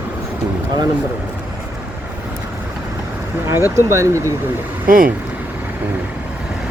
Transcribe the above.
പല നമ്പറുണ്ട്. അകത്തും 15 ടിക്കറ്റ് ഉണ്ട്.